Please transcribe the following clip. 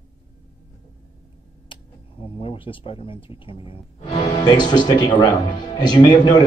Where was his Spider-Man 3 cameo? Thanks for sticking around. As you may have noticed,